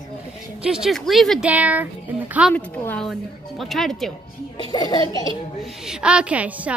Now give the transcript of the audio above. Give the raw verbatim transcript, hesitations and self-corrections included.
Just, just leave a dare in the comments below and we'll try to do it. Okay. Okay, so.